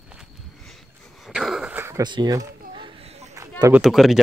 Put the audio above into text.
Kasihan. Ntar gue tuker di.